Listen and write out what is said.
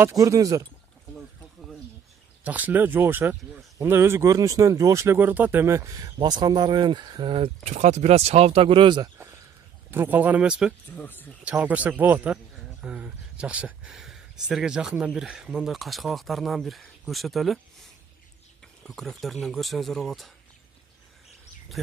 Көрдүңүздөр. Жакшы эле жоош, э? Мындай өзү көрүнүшүнөн жоош эле көрүп атат. Эми баскандарын чуркатып бир аз чаап да көрөбүз да. Туруп калган эмеспи? Чаап көрсөк болот, э? Жакшы. Сиздерге жакындан бир мындай каш кабактарынан бир көрсөтөлү. Көкүрөктөрүнөн көрсөңүздөр болот.